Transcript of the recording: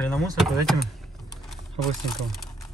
На мусорку этим по-быстренькому.